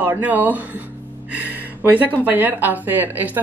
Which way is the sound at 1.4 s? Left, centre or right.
Centre.